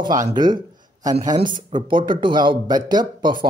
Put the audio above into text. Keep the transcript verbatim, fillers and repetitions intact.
Angle and hence reported to have better performance.